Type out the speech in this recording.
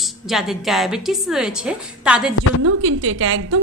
যাদের ডায়াবেটিস রয়েছে তাদের জন্যও কিন্তু এটা একদম।